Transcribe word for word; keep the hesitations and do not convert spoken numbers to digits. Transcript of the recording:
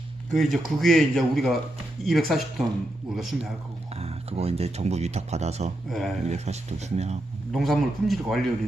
그 이제 그게 이제 우리가 이백사십 톤 우리가 수매할 거고. 아, 그거 이제 정부 위탁 받아서 예. 이백사십 톤 수매하고. 농산물 품질 관리원이.